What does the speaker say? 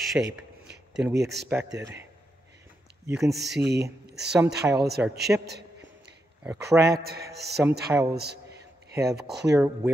Shape than we expected. You can see some tiles are chipped or cracked. Some tiles have clear wear.